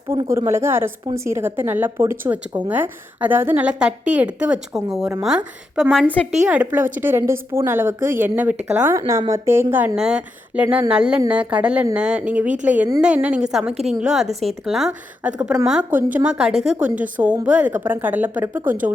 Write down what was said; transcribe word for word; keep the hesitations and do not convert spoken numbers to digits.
Spoon குருமிளகு, அரை spoon சீரகத்தை நல்லா பொடிச்சு வச்சுக்கோங்க. அதாவது நல்லா தட்டி எடுத்து வச்சுக்கோங்க ஓரமாக. இப்போ மண் சட்டி அடுப்பில் வச்சுட்டு ரெண்டு ஸ்பூன் அளவுக்கு எண்ணெய் விட்டுக்கலாம். நாம் தேங்காய் எண்ணெய் இல்லைன்னா நல்லெண்ணெய், கடலெண்ணெய், நீங்கள் வீட்டில் எந்த எண்ணெய் நீங்கள் சமைக்கிறீங்களோ அதை சேர்த்துக்கலாம். அதுக்கப்புறமா கொஞ்சமாக கடுகு, கொஞ்சம் சோம்பு, அதுக்கப்புறம் கடலைப்பருப்பு, கொஞ்சம்.